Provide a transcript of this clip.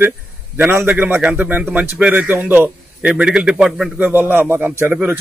జనాల దగ్గర మాకు ఎంత మంచి పేరు అయితే ఉందో, ఈ మెడికల్ డిపార్ట్మెంట్ వల్ల మాకు అంత చెడ్డ పేరు.